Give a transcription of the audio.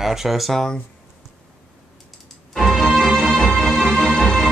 Outro song.